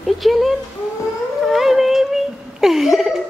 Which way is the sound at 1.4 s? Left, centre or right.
Centre.